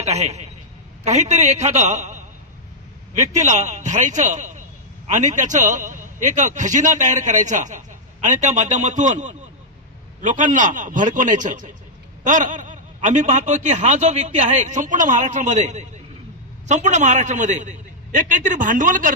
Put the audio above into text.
आहे. काहीतरी एखादा व्यक्तीला धरायचं आणि त्याचं एक खजिना तयार करायचा आणि त्या माध्यमातून लोकांना भडकवण्याचं. तर आम्ही पाहतो की हा जो व्यक्ती आहे, संपूर्ण महाराष्ट्रामध्ये एक काहीतरी भांडवल करतो.